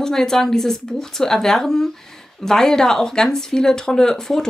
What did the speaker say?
Muss man jetzt sagen, dieses Buch zu erwerben, weil da auch ganz viele tolle Fotos